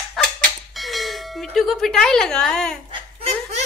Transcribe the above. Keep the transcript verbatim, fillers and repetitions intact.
मिट्टू को पिटाई लगा है।